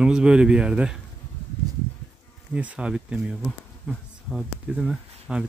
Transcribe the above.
Böyle bir yerde. Niye sabitlemiyor bu? Sabitledi mi? Sabit.